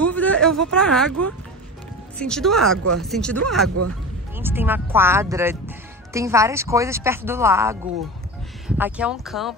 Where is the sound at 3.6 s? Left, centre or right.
Right.